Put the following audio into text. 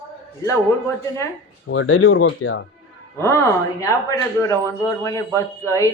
ಇಲ್ಲ, ಊರಿಗೆ ಹೋಗ್ತೀನಿ. ಡೈಲಿ ಊರಿಗೆ ಹೋಗ್ತೀಯಾ? ಹ್ಞೂ, ಇನ್ನು ಯಾವ ಕಡೆ ದೂರ? 1.5 ಮನೆ ಬಸ್.